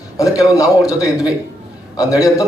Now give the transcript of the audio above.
ಅಂದರೆ ಕೆಲವೊಂದು ನಾವು ಅವ್ರ ಜೊತೆ ಇದ್ವಿ, ಅದು ನಡೆಯುವಂಥ.